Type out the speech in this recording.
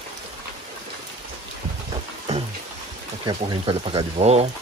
Daqui a pouco a gente olha pra cá de volta.